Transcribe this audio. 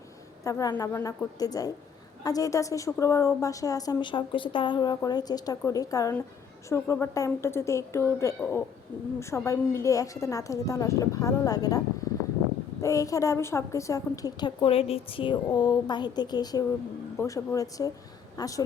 তারপর রান্নাবান্না করতে যাই। আর যেহেতু আজকে শুক্রবার ও বাসায় আসে, আমি সব কিছু তাড়াহুড়া করার চেষ্টা করি, কারণ শুক্রবার টাইমটা যদি একটু সবাই মিলে একসাথে না থাকে তাহলে আসলে ভালো লাগে না। তো এখানে আমি সব কিছু এখন ঠিকঠাক করে দিচ্ছি। ও বাহির থেকে এসে বসে পড়েছে। আসলে।